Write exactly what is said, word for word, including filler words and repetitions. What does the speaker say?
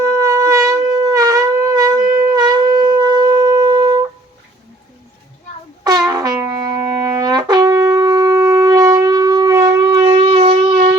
(no speech)